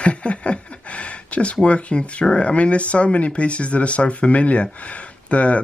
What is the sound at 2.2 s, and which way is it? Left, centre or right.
Speech, left.